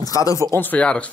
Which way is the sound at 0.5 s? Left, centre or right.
Left.